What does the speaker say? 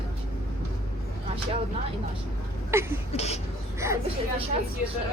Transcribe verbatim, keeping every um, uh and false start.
А ще одна і наша.